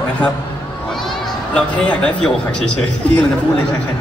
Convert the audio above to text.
นะครับ เราแค่อยากได้ feel อกหักเฉย พี่กำลังจะพูดเลยใครใคร